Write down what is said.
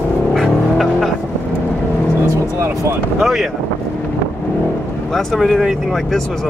So this one's a lot of fun. Oh yeah. Last time I did anything like this was a